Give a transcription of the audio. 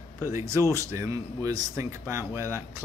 Put the exhaust in was think about where that